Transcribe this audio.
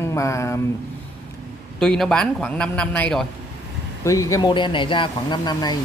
Mà tuy nó bán khoảng 5 năm nay rồi, tuy cái model này ra khoảng 5 năm nay.